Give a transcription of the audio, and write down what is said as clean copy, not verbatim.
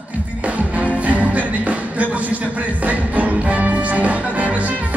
Infinitul, fii puternic, depășește prezentul. Cum și pot a depăși.